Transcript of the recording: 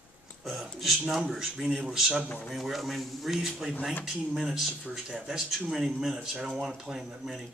Just numbers, being able to sub more. I mean, Reeves played 19 minutes the first half. That's too many minutes. I don't want to play him that many.